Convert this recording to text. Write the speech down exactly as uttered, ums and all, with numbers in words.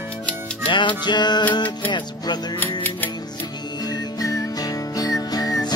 Now Jug has a brother named Ziggy.